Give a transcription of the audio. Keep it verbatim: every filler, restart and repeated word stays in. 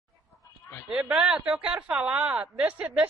E Beto, eu quero falar desse, desse.